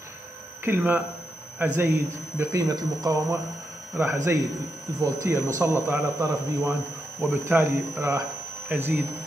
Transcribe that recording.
كل ما أزيد بقيمة المقاومة راح أزيد الفولتية المسلطة على الطرف V1، وبالتالي راح أزيد.